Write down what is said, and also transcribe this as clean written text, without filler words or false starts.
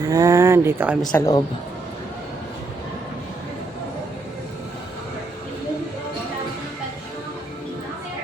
Yan, dito kami sa loob.